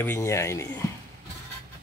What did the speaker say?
Ini.